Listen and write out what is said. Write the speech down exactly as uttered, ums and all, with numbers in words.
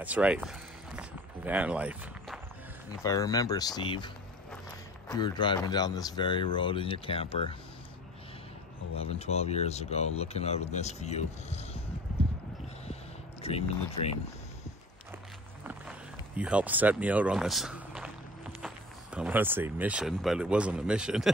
That's right, van life. And if I remember, Steve, you were driving down this very road in your camper eleven, twelve years ago, looking out at this view, dreaming the dream. You helped set me out on this, I want to say mission, but it wasn't a mission.